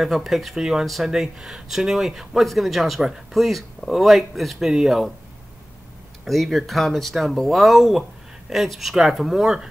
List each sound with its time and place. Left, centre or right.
0.0 s speech: centre
6.2 s speech: centre